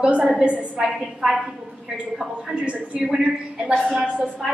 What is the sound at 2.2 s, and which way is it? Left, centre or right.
Speech, centre.